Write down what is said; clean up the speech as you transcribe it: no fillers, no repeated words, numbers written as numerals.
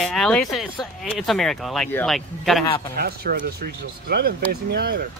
At least it's a miracle. Like gotta happen. Castro this regionals, because I didn't face him either.